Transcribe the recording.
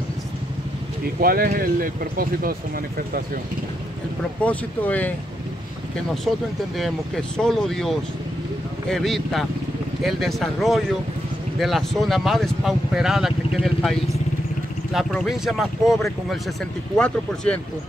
¿Y cuál es el propósito de su manifestación? El propósito es que nosotros entendemos que solo Dios evita el desarrollo de la zona más despauperada que tiene el país. La provincia más pobre con el 64%